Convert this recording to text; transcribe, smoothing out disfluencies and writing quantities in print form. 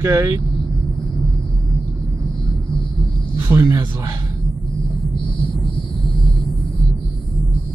Fuj, mi je zle.